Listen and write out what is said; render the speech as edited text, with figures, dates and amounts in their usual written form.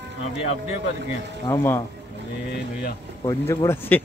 அப்படியே அப்படியே உட்காந்துக்கங்க. ஆமாம், கொஞ்சம் கூட.